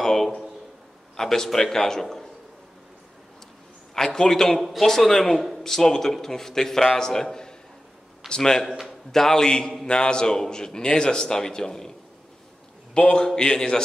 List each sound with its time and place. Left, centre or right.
0.0 s a sound: centre
1.1 s a man's voice: centre
3.9 s a man's voice: centre
4.6 s a man's voice: centre
13.1 s a man's voice: centre